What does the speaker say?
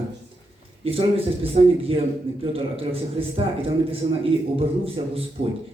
И второе место из Писания, где Петр отрекся Христа, и там написано: «И обернувся Господь».